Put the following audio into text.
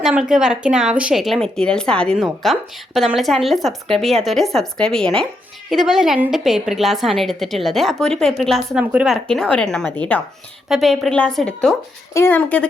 നമുക്ക് വർക്കിന് ആവശ്യമായിട്ടുള്ള മെറ്റീരിയൽസ് ആദ്യം നോക്കാം. അപ്പോൾ നമ്മളെ ചാനൽ സബ്സ്ക്രൈബ് ചെയ്യാത്തവർ സബ്സ്ക്രൈബ് ചെയ്യണേ. ഇതുപോലെ രണ്ട് പേപ്പർ ഗ്ലാസ് ആണ് എടുത്തിട്ടുള്ളത്. അപ്പോൾ ഒരു പേപ്പർ ഗ്ലാസ് നമുക്കൊരു വർക്കിന് ഒരെണ്ണം മതി കേട്ടോ. അപ്പോൾ പേപ്പർ ഗ്ലാസ് എടുത്തു. ഇനി നമുക്കിത്